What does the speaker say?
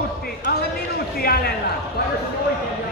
Alle minuutti jäljellä.